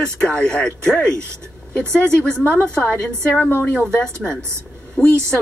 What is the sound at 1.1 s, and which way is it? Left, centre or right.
Speech, right.